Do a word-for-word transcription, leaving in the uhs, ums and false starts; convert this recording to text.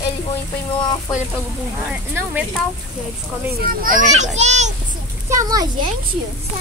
Eles vão imprimir uma folha pelo bumbum. Ah, não, metal, porque eles comem metal. É verdade. Gente! Chamou a gente?